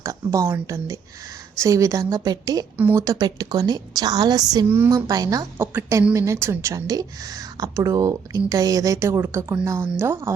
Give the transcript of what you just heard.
బాగుంటుంది. సో ఈ విధంగా పెట్టి మూత పెట్టుకొని చాలా సిమ్ పైన ఒక 10 మినిట్స్ ఉంచండి. అప్పుడు ఇంకా ఏదైతే ఉడకకుండా ఉందో.